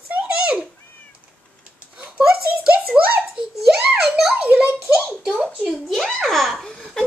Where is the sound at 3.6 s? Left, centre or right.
Centre.